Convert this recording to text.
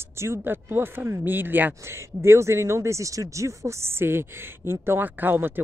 Desistiu da tua família. Deus, ele não desistiu de você. Então acalma teu